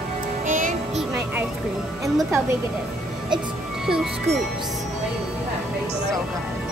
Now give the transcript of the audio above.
And eat my ice cream. And look how big it is. It's 2 scoops. So good.